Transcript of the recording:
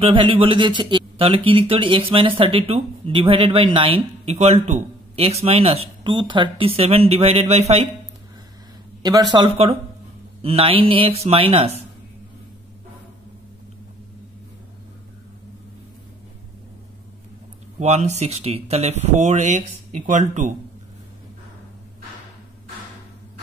Value বলে দিয়েছে, তাহলে কি লিখতে পারি? X minus 32 divided by 9 equal to x minus 237 divided by 5। এবার সলভ করো, 9x minus 160, তাহলে 4x equal to